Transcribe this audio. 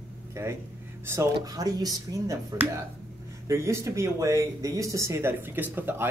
Okay? So how do you screen them for that? There used to be a way, they used to say that if you just put the